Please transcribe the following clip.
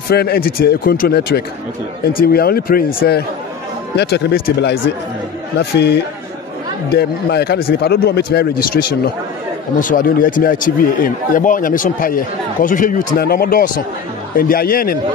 Different entity a control network. Nti we are only praying sɛ network no bɛ stabilize na afei the ma yɛka no sɛ nipa dodoɔ mɛtumi ayɛ registration no, ɔmo nso adeɛ no yɛatumi achieve yɛ aim. Yɛbɔ Nyame so mpayɛ kɔ so hwɛ youth na ɔmo dɔɔso and they are yearning.